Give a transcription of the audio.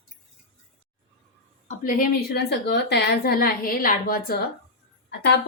आपलं हे मिश्रण सगळं तयार झालं आहे लाडवाचं. आता.